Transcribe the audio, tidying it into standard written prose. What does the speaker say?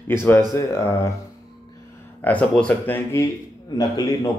इस वजह से ऐसा बोल सकते हैं कि नकली।